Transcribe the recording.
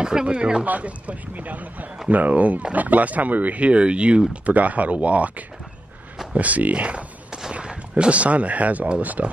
Last time we were here, Marcus pushed me down the hill. No, last time we were here, you forgot how to walk. Let's see. There's a sign that has all the stuff.